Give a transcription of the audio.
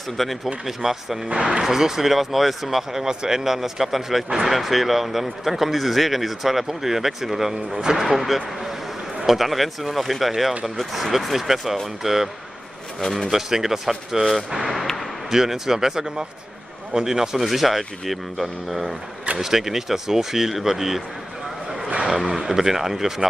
Und dann den Punkt nicht machst, dann versuchst du wieder was Neues zu machen, irgendwas zu ändern, das klappt dann vielleicht nicht, wieder ein Fehler und dann kommen diese Serien, diese 2, 3 Punkte, die dann weg sind oder dann 5 Punkte und dann rennst du nur noch hinterher und dann wird's nicht besser und ich denke, das hat Düren insgesamt besser gemacht und ihnen auch so eine Sicherheit gegeben. Dann, ich denke nicht, dass so viel über den Angriff nach.